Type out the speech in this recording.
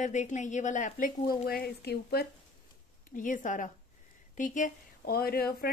देख लें, ये वाला एप्लिक हुआ हुआ है इसके ऊपर, ये सारा, ठीक है। और फ्रंट।